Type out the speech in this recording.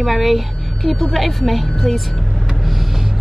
Can you plug that in for me, please?